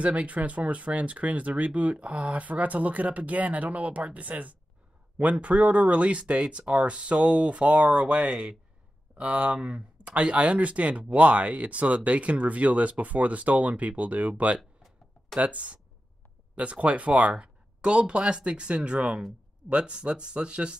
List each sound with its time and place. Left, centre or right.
0.0 s speech: right
9.6 s speech: right
14.6 s a sound: centre
15.3 s speech: right